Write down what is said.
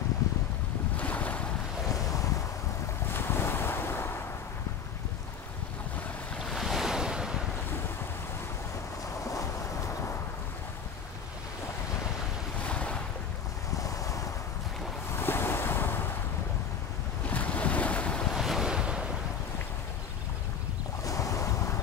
(no speech)